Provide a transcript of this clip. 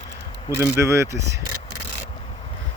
Будемо дивитись.